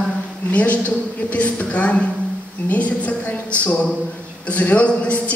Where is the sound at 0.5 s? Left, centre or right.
Left.